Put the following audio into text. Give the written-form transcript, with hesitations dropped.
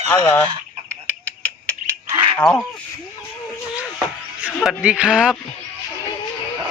เอาเหรอ เอา สวัสดีครับ